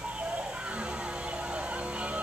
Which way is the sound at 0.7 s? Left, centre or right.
Right.